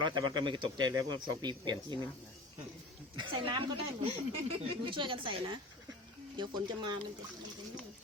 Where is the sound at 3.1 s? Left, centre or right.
Centre.